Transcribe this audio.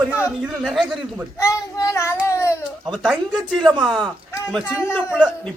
இதுல நிறைய கறி இருக்கும் பாரு. எனக்கு வேணும், அதான் வேணும். அவ தங்கச்சி இல்லம்மா, நம்ம சின்ன புள்ள. நீ.